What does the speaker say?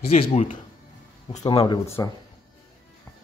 Здесь будет устанавливаться.